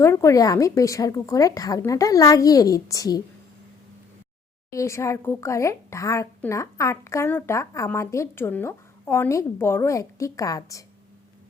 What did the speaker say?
করে আমি প্রেশার কুকারের ঢাকনাটা লাগিয়ে দিচ্ছি। প্রেশার কুকারের ঢাকনা আটকানোটা আমাদের জন্য অনেক বড় একটি কাজ।